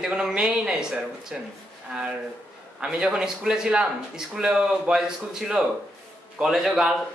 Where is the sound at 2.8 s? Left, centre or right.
Centre.